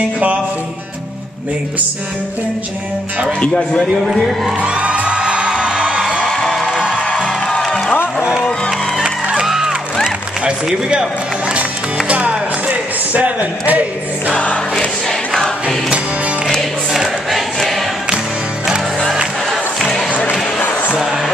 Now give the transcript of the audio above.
And coffee, maple syrup and jam. All right, you guys ready over here? Uh-oh. All right, so here we go. 5, 6, 7, 8. Starfish and coffee, maple syrup and jam.